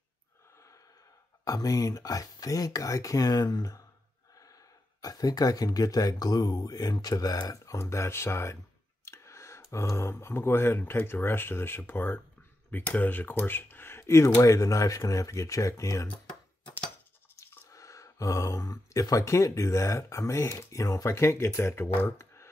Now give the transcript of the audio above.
I mean, I think I can get that glue into that on that side. I'm gonna go ahead and take the rest of this apart because, of course, either way, the knife's gonna have to get checked in. If I can't do that, I may, you know, if I can't get that to work,